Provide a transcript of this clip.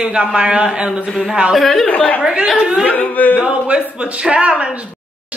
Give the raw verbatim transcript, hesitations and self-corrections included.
We got Myra and Elizabeth in the house. We're gonna do the Whisper Challenge.